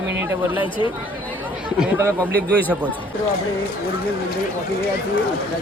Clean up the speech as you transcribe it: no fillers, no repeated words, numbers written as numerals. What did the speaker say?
મિનિટે બદલાય છે અને તમે પબ્લિક જોઈ શકો છો. મિત્રો, આપણે ઓરિજિનલ મંદિરે પહોંચી ગયા છીએ.